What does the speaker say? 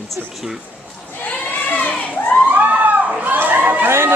It's so cute.